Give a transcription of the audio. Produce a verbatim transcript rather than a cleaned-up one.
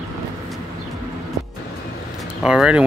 Alrighty.